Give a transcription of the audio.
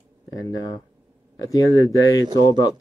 And at the end of the day, it's all about